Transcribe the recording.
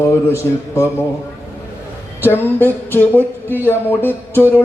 ഒരു ശില്പമോ ചെമ്പിച്ചു മുറ്റിയ മുടിച്ചുരുൾ.